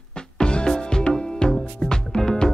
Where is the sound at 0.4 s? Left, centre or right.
Centre.